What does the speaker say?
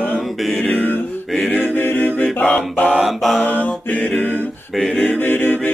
Bidu, bidu, bidu, bam, bam, bam, bidu, bidu, bidu.